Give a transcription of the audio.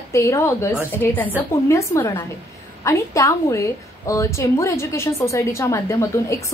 13 August हे त्यांचं पुण्यस्मरण आहे आणि त्यामुळे चेंबूर एज्युकेशन सोसायटीच्या माध्यमातून एक.